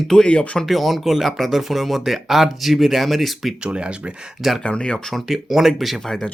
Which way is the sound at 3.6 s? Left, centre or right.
Right.